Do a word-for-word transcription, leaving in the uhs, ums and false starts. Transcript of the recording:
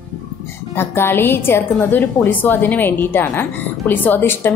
തക്കാളി ചേർക്കുന്നത് ഒരു പുളിസ്വാദിന് വേണ്ടിയിട്ടാണ്. പുളിസ്വാദ് ഇഷ്ടം.